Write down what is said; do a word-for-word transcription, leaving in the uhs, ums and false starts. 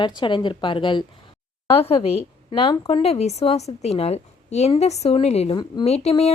வளர்ச்சியடைந்திருப்பார்கள். ஆகவே நாம் கொண்ட விசுவாசத்தினால் எந்த சூழ்நிலையிலும் மேட்டிமையான.